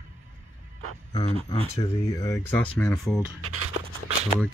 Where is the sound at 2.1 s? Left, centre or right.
Centre.